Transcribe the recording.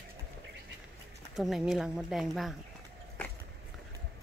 ตรงไหนมีรังมดแดงบ้าง